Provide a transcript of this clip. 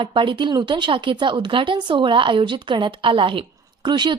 आटपाडीतील नूतन शाखेचा उद्घाटन सोहळा आयोजित करण्यात आला आहे. कृषी.